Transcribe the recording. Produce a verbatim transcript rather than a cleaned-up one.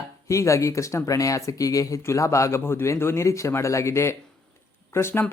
ಹೀಗಾಗಿ ಕೃಷ್ಣಂ ಪ್ರಣಯ ಸಖಿಗೆ ಹೆಚ್ಚು ಲಾಭ ಆಗಬಹುದು ಎಂದು ನಿರೀಕ್ಷೆ ಮಾಡಲಾಗಿದೆ. ಕೃಷ್ಣಂ.